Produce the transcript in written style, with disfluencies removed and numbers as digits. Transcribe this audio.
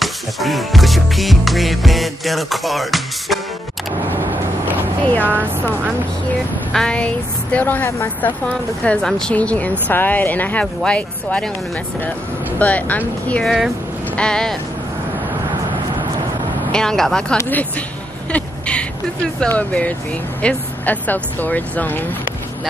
Cause your P red bandana cartons. Hey y'all, so I'm here. I still don't have my stuff on because I'm changing inside and I have white, so I didn't want to mess it up. But I'm here at, and I got my contacts. This is so embarrassing. It's a self-storage zone.